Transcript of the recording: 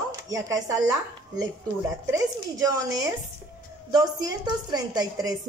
Y acá está la lectura. 3.233.000.